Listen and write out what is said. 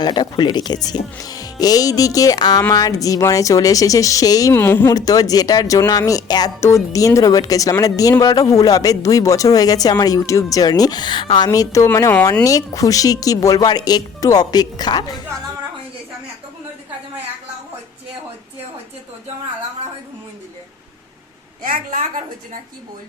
জানলাটা খুলে রেখেছি। এই দিকে আমার জীবনে চলে এসেছে সেই মুহূর্ত যেটার জন্য আমি এত দিন ধরে ওয়েট করেছিলাম। মানে দিন বলাটা ভুল হবে, 2 বছর হয়ে গেছে আমার ইউটিউব জার্নি। আমি তো মানে অনেক খুশি, কি বলবো, আর একটু অপেক্ষা। আলামারা হয়ে গেছে। আমি এতক্ষণ ধরে দেখা আমার 1 লাখ হচ্ছে হচ্ছে হচ্ছে, তোর আমার আলামারা হয়ে ঘুমিয়ে দিলে 1 লাখ আর হচ্ছে না, কি বল।